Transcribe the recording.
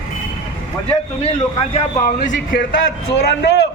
म्हणजे तुम्ही लोकांच्या भावनेशी खेळतात चोरांनो.